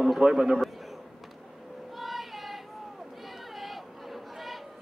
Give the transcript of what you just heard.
On the play by number.